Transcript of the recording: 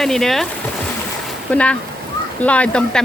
นี่เด้อ คุณนะ ลอยตมแต